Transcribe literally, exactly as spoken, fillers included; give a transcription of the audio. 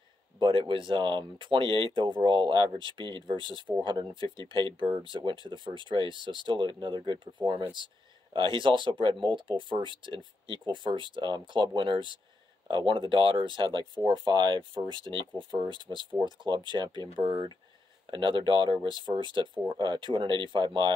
But it was um, twenty-eighth overall average speed versus four hundred fifty paid birds that went to the first race. So still another good performance. Uh, he's also bred multiple first and equal first um, club winners. Uh, one of the daughters had like four or five first and equal first, was fourth club champion bird. Another daughter was first at four, uh, two hundred eighty-five miles.